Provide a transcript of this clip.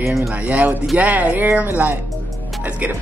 You hear me? Like, yeah, with the yeah, you hear me? Like, let's get it.